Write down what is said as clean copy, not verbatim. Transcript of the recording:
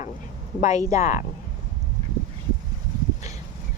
ใบด่าง